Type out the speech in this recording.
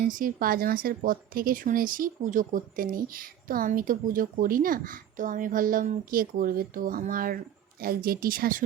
5 মাসের পর থেকে শুনেছি পুজো করতে নেই। তো আমি তো পুজো করি না, তো আমি ভাবলাম কে করবে? তো আমার এক জেঠি শাশুড়ি।